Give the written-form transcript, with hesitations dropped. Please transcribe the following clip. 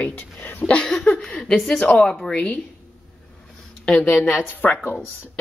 This is Aubrey, and then that's Freckles.